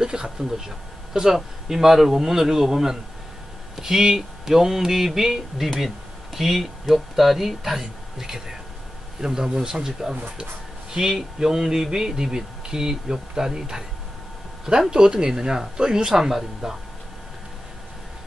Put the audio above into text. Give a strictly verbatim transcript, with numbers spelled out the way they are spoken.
이렇게 같은 거죠. 그래서 이 말을 원문을 읽어보면 기용리비 리빈, 기욕다리 달인 이렇게 돼요. 이러면 한번 상식 아름답죠. 기용리비 리빈, 기욕다리 달인. 그 다음에 또 어떤 게 있느냐? 또 유사한 말입니다.